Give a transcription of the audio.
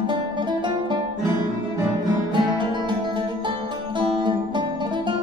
(no speech)